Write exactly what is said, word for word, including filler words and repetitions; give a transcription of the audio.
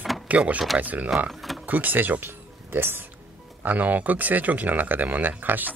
今日ご紹介するのは空気清浄機です。あの、空気清浄機の中でもね、加湿